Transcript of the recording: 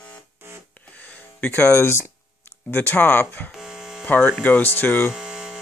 Because the top part goes to